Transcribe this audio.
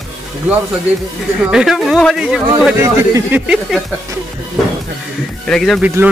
Gloves ହଜେଇ। ମୁଁ ହଜେଇଛି, ମୁଁ ହଜେଇଛି। ଏଇଟା କିଛି ବିଟ।